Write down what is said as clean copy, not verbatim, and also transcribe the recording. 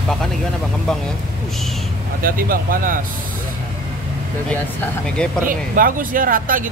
Pakannya gimana, Bang? Ngembang ya? Ush. Hati-hati, Bang, panas. Udah biasa. Ini Megeper nih. Bagus ya, rata gitu.